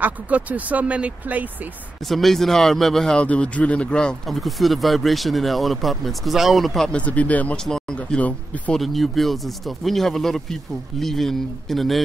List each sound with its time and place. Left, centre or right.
0.0 s speech: centre
2.0 s speech: centre
3.3 s speech: centre
7.0 s speech: centre
8.7 s speech: centre